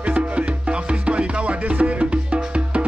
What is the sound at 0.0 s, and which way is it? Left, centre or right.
Music, right.